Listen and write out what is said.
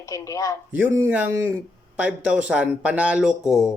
Intindihan. Yun ngang 5,000 panalo ko.